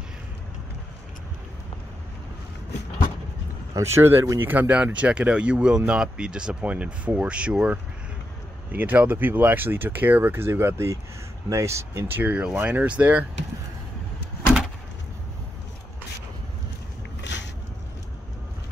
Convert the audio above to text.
I'm sure that when you come down to check it out, you will not be disappointed for sure. You can tell the people actually took care of it because they've got the nice interior liners there.